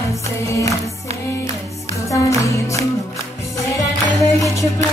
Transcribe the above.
Say yes, say yes, 'cause I need to know. Said I never get your.